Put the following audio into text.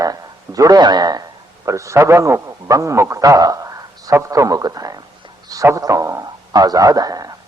جڑے ہوئے ہاں، پر سبھں مکتا، سب توں مکت ہے، سب توں آزاد ہے۔